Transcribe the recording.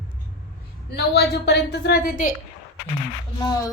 9 वाजेपर्यंतच राहते ते. मग.